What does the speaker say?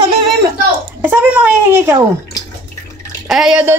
Sabi mo hihingi ka oh. Ay, ayaw daw.